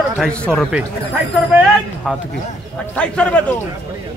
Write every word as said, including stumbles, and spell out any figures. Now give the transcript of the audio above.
अट्ठाईस सौ रुपये। अट्ठाईस सौ रुपये एक। हाथ की। अट्ठाईस सौ रुपये दो।